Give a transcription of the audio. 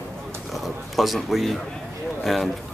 Pleasantly and